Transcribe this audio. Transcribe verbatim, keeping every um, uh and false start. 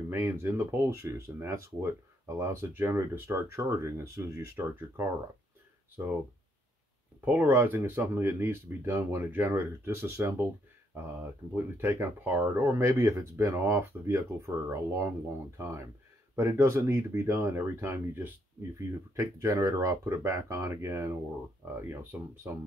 Remains in the pole shoes, and that's what allows the generator to start charging as soon as you start your car up. So polarizing is something that needs to be done when a generator is disassembled, uh, completely taken apart, or maybe if it's been off the vehicle for a long, long time. But it doesn't need to be done every time you just, if you take the generator off, put it back on again, or uh, you know, some, some